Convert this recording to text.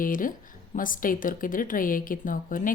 Must ಐತೋರ್ಕಿದ್ರೆ try ಆಕಿತ್ತು ನೋಕೋರ್.